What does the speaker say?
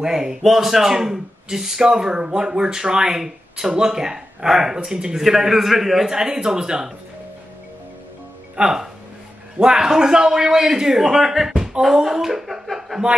Way to discover what we're trying to look at. All right, let's continue. Let's get back into this video. I think it's almost done. Oh. Wow. That was all we waited for. Oh my